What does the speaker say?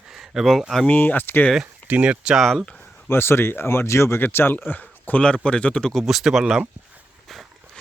এবং আমি আজকে টিনের চাল, সরি, আমার জিও ব্যাগের চাল খোলার পরে যতটুকু বুঝতে পারলাম।